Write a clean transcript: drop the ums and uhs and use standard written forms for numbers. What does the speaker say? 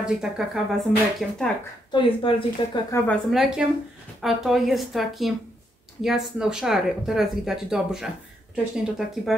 Bardziej taka kawa z mlekiem. Tak, to jest bardziej taka kawa z mlekiem, a to jest taki jasno-szary. O, teraz widać dobrze. Wcześniej to taki